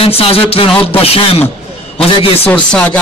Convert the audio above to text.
1956-ban sem az egész ország.